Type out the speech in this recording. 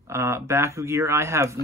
Bakugear. I have